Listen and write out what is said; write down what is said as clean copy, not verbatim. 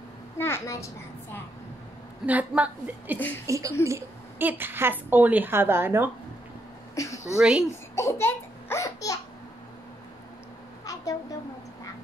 Not much about Saturn. Not much. It has only have ano? Ring. That's, yeah. I don't know much about.